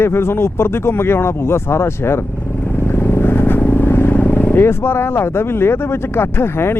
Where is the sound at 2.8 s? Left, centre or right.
Left.